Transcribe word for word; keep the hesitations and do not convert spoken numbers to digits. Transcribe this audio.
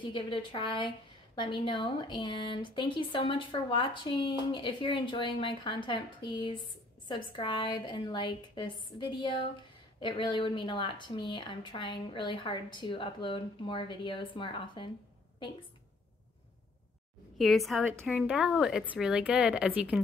If you give it a try, let me know. And thank you so much for watching. If you're enjoying my content, please subscribe and like this video. It really would mean a lot to me. I'm trying really hard to upload more videos more often. Thanks. Here's how it turned out. It's really good. As you can